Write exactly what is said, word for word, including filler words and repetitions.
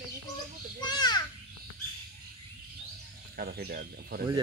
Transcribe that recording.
কারো সেটা পরে।